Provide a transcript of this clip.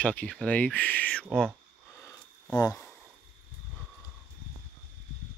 Aqui, peraí. Ó. Ó.